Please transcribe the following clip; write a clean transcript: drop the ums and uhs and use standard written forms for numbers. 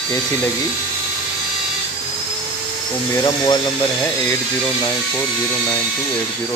कैसी लगी। तो मेरा मोबाइल नंबर है 80940928 0।